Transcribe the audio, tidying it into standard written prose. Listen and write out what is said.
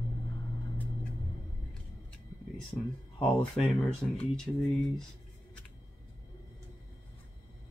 Be some Hall of Famers in each of these.